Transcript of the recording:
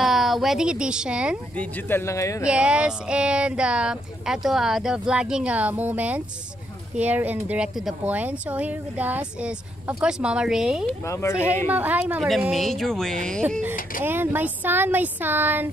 Wedding edition. Digital na ngayon. Yes, and eto, the vlogging moments here in Direct to the Point. So here with us is, of course, Mama Ray. Say Mama Ray. hey, hi, Mama In a Ray. Major way. And my son.